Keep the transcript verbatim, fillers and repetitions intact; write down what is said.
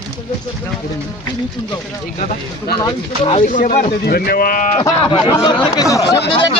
धन्यवाद.